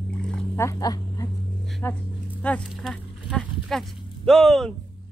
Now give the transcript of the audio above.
Doon.